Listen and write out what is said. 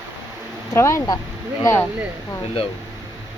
ഇത്ര വേണ്ട അല്ലേ? ഇല്ലാവും.